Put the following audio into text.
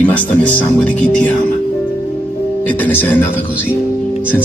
Rimasta nel sangue di chi ti ama. E te ne sei andata così, senza.